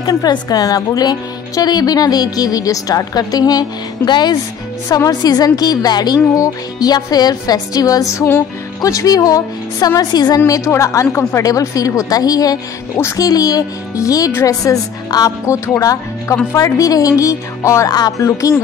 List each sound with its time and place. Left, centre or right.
0.0 s speech: left
4.8 s speech: left
12.9 s speech: left
13.2 s speech: left
15.4 s speech: left